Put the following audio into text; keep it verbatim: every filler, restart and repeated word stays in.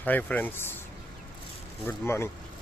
Hi friends, good morning.